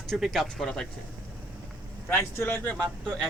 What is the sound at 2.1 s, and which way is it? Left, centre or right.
Speech, left.